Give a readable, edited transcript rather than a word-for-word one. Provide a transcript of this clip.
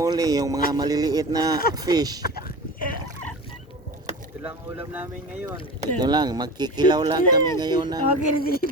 Huli yung mga maliliit na fish. Ito lang ulam namin ngayon. Ito lang, magkikilaw lang kami ngayon ng Okay na.